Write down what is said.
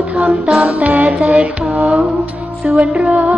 ทำตามแต่ใจเขา ส่วนเรา